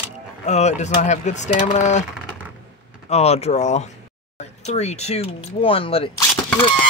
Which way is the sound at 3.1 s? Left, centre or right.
Left.